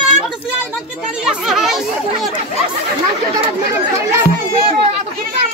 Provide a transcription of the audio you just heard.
Nangki darat manam.